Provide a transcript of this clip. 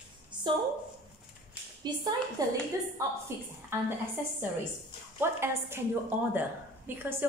So, beside the latest outfits and the accessories, what else can you order? Because your